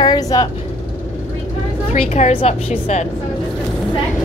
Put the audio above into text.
Cars up. Three cars up? Three cars up, she said. So is this the set?